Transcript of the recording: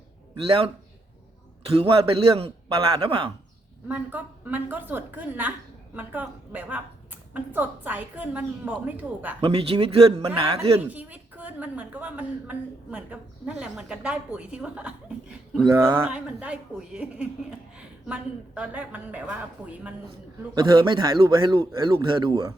แล้วถือว่าเป็นเรื่องประหลาดหรือเปล่า มันก็สดขึ้นนะ มันก็แบบว่ามันสดใสขึ้นมันบอกไม่ถูกอ่ะ มันมีชีวิตขึ้นมันหนาขึ้น ใช่มีชีวิตขึ้นมันเหมือนกับว่ามันเหมือนกับนั่นแหละเหมือนกับได้ปุ๋ยที่ว่า เหรอ ต้นไม้มันได้ปุ๋ย มันตอนแรกมันแบบว่าปุ๋ยมันลูก แล้วเธอไม่ถ่ายรูปไปให้ลูกเธอดูเหรอ?